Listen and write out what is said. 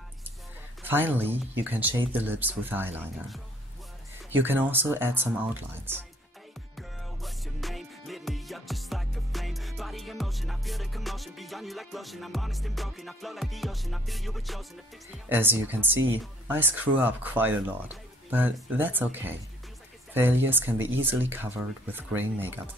Finally, you can shade the lips with eyeliner. You can also add some outlines. As you can see, I screw up quite a lot, but that's okay. Failures can be easily covered with gray makeup.